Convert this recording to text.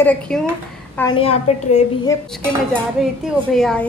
रखी हूँ। एंड यहाँ पे ट्रे भी है। उसके मैं जा रही थी, वो भैया आए।